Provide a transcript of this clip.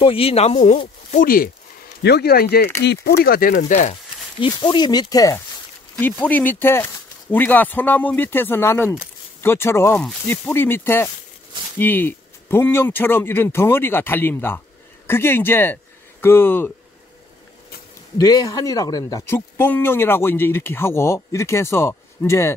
또 이 나무 뿌리, 여기가 이제 이 뿌리가 되는데, 이 뿌리 밑에 우리가 소나무 밑에서 나는 것처럼 이 뿌리 밑에 이 복령처럼 이런 덩어리가 달립니다. 그게 이제 그 뇌한이라고 그럽니다. 죽복령이라고 이제 이렇게 하고, 이렇게 해서 이제